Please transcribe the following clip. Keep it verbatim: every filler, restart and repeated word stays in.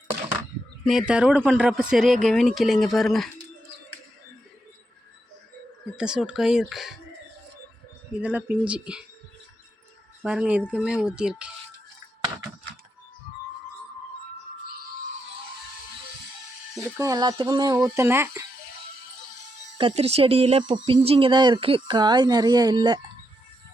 நேற்று அறுவடை பண்ணுறப்ப சரியாக கவனிக்கலைங்க. பாருங்கள், எத்த சூட்காய் இருக்குது. இதெல்லாம் பிஞ்சு பாருங்கள். இதுக்குமே ஊற்றிருக்கு. இதுக்கும் எல்லாத்துக்குமே ஊற்றினேன். கத்திரி செடியில் இப்போ பிஞ்சுங்க தான் இருக்குது, காய் நிறைய இல்லை.